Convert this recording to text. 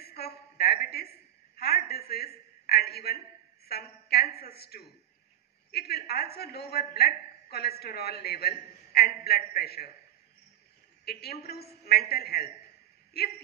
Of diabetes, heart disease and even some cancers too. It will also lower blood cholesterol level and blood pressure. It improves mental health. If